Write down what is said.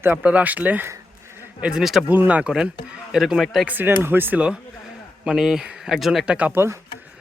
আপনারা আসলে এই জিনিসটা ভুল না করেন। এরকম একটা অ্যাক্সিডেন্ট হয়েছিল, মানে একটা কাপল।